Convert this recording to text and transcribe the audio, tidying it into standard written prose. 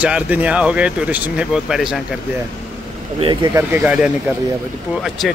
4 दिन यहाँ हो गए, टूरिस्ट ने बहुत परेशान कर दिया है। अभी एक एक करके गाड़ियाँ निकल रही है। अच्छे।